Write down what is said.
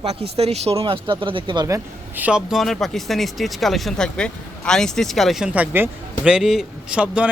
Pakistani showroom আসলে আপনারা দেখতে পারবেন সব ধরনের পাকিস্তানি স্টিচ কালেকশন থাকবে, আনস্টিচ কালেকশন থাকবে, রেডি সব ধরনের।